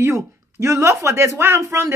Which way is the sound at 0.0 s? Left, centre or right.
Right.